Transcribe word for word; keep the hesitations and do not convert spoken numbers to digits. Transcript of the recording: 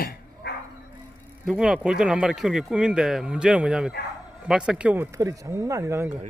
누구나 골든을 한 마리 키우는 게 꿈인데 문제는 뭐냐면 막상 키워보면 털이 장난 아니라는 거야.